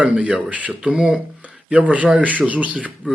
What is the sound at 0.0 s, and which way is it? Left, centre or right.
Speech, right.